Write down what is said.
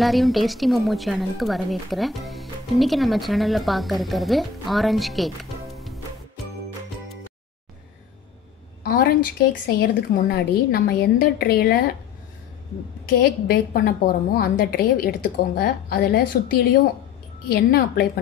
எல்லாரையும் டேஸ்டி மோமோ சேனலுக்கு வரவேற்கிறேன். இன்றைக்கி நம்ம சேனலில் பார்க்க இருக்கிறது orange cake. Orange cake செய்கிறதுக்கு முன்னாடி நம்ம எந்த ட்ரேயில் கேக் பேக் பண்ண போகிறோமோ அந்த ட்ரே எடுத்துக்கோங்க. அதில் சுற்றிலையும் எண்ணெய் அப்ளை.